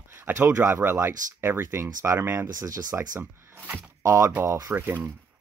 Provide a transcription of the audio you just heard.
I told Driver I likes everything Spider-Man. This is just like some oddball freaking.